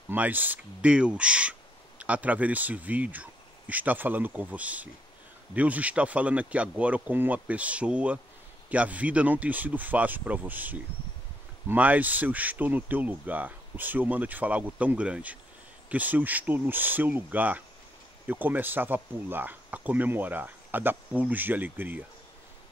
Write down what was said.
Mas Deus, através desse vídeo, está falando com você. Deus está falando aqui agora com uma pessoa que a vida não tem sido fácil para você. Mas se eu estou no teu lugar, o Senhor manda te falar algo tão grande, que se eu estou no seu lugar, eu começava a pular, a comemorar, a dar pulos de alegria.